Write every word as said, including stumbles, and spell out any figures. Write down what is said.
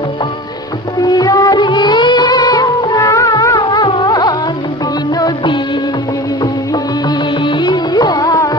পিয়ারে প্রাণ বিনোদিয়া।